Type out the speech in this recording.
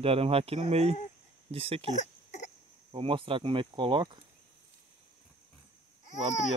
De arame vai aqui no meio disso aqui. Vou mostrar como é que coloca. Vou abrir.